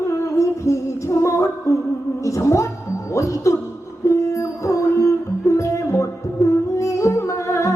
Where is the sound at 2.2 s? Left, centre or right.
Left.